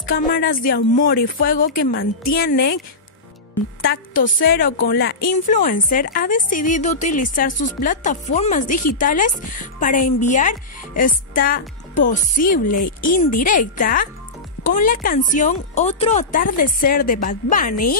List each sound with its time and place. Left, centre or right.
0.0 s a woman's voice: left
3.8 s a woman's voice: left